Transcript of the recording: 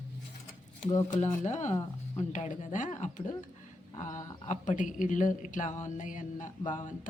గోకులంలో ఉంటాడు కదా, అప్పుడు అప్పటి ఇళ్ళు ఇట్లా ఉన్నాయి అన్న భావంతో.